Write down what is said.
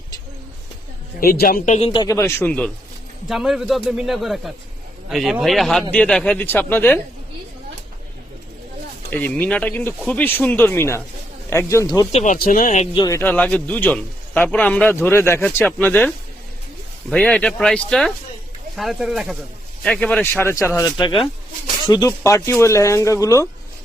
এই জামটা কিন্তু একেবারে সুন্দর। জামের ভিতর আপনি মিনা করা কাজ। এই যে ভাইয়া হাত দিয়ে দেখা দিচ্ছে আপনাদের। এই যে মিনাটা কিন্তু খুবই সুন্দর মিনা, একজন ধরতে পারছে না, একজন এটা লাগে দুজন। তারপর আমরা ধরে দেখাচ্ছি আপনাদের। ভাইয়া, এটা প্রাইসটা? 4.5 রাখা যাবে। একেবারে 4,500 টাকা। শুধু পার্টি ওই লেহেঙ্গা গুলো।